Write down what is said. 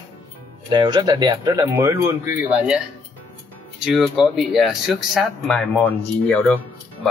Đều rất là đẹp, rất là mới luôn quý vị bạn nhé. Chưa có bị xước sát mài mòn gì nhiều đâu.